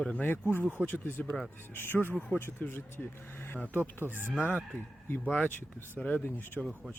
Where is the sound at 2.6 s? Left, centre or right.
Left.